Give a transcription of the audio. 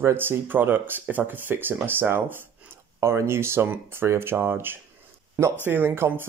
Redsea products if I could fix it myself, or a new sump free of charge. Not feeling confident.